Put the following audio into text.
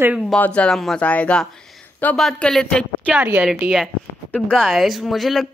भी बहुत ज़्यादा मज़ा आएगा। तो अब बात कर लेते हैं क्या रियलिटी है। तो गाइस मुझे लगता